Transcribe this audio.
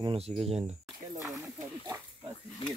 Cómo nos sigue yendo. ¿Qué es lo bonito ahorita? Para subir.